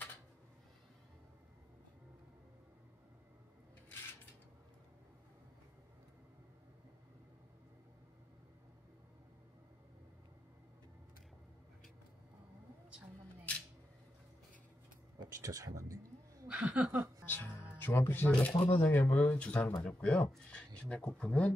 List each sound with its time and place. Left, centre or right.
15.1 s speech: right
16.4 s a sound: centre
17.8 s speech: left
18.3 s speech: centre